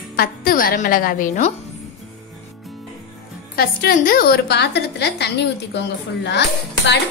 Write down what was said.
10 வரமிளகாய் வேணும். ஃபர்ஸ்ட் வந்து ஒரு பாத்திரத்தில் தண்ணி ஊற்றிக்கோங்க ஃபுல்லாக. இப்போ அடுப்பு